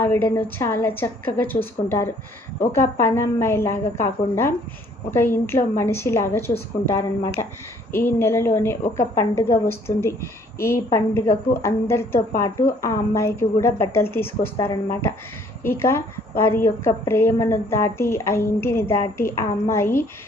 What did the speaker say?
ఆవిడను చాలా చక్కగా చూసుకుంటారు. ఒక పనమ్మాయిలాగా కాకుండా ఒక ఇంట్లో మనిషిలాగా చూసుకుంటారనమాట. ఈ నెలలోనే ఒక పండుగ వస్తుంది. ఈ పండుగకు అందరితో పాటు ఆ అమ్మాయికి కూడా బట్టలు తీసుకొస్తారనమాట. ఇక వారి యొక్క ప్రేమను దాటి, ఆ ఇంటిని దాటి ఆ అమ్మాయి.